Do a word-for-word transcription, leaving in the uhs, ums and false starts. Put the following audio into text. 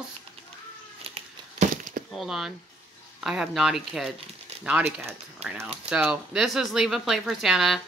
Hold on. I have naughty kid. Naughty kids right now. So this is Leave a Plate for Santa.